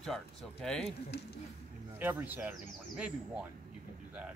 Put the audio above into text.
Tarts, okay? Amen. Every Saturday morning, maybe one, you can do that.